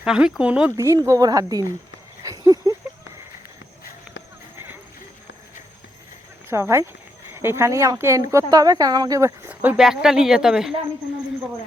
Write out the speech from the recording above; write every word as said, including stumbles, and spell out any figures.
আমি কোনো দিন গোবর হাত দিইনি। সবাই এখানেই আমাকে এন্ড করতে হবে, কারণ আমাকে ওই ব্যাগটা নিয়ে যেতে হবে। আমি কোনোদিন গোবর।